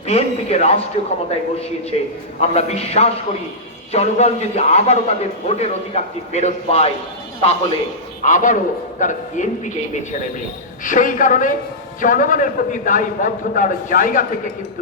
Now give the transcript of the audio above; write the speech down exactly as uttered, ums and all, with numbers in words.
বিএনপিকে রাষ্ট্রীয় ক্ষমতায় বসিয়েছে। আমরা বিশ্বাস করি, জনগণ যদি আবারও তাদের ভোটের অধিকারটি ফেরত পায়, তাহলে আবারও তারা বিএনপিকেই বেছে নেবে। সেই কারণে জনগণের প্রতি দায়বদ্ধতার জায়গা থেকে কিন্তু।